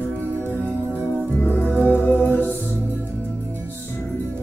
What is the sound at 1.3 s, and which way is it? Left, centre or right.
Music, left.